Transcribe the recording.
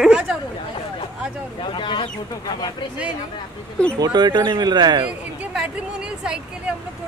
आ जाओ रोहित, आ जाओ, आ जाओ रोहित। नहीं। फोटो वोटो नहीं मिल रहा है। इनके मैट्रिमोनियल साइट के लिए हम लोग।